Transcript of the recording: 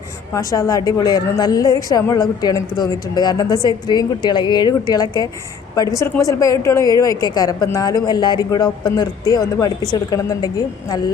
മാഷാ അല്ലാ അടിപൊളിയായിരുന്നു. നല്ലൊരു ക്ഷമയുള്ള കുട്ടിയാണ് എനിക്ക് തോന്നിയിട്ടുണ്ട്. കാരണം എന്താ വെച്ചാൽ ഇത്രയും കുട്ടികളെ, 7 കുട്ടികളൊക്കെ പഠിപ്പിച്ചെടുക്കുമ്പോൾ ചിലപ്പോൾ 7 കുട്ടികളും 7 വഴിക്കേക്കാരം. അപ്പം എന്നാലും എല്ലാവരെയും കൂടെ ഒപ്പം നിർത്തി ഒന്ന് പഠിപ്പിച്ചെടുക്കണം എന്നുണ്ടെങ്കിൽ നല്ല.